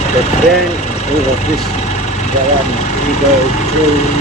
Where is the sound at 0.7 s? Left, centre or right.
Left.